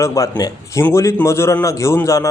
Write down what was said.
बातम्या. हिंगोलीत मजुरांना घेऊन जाणार.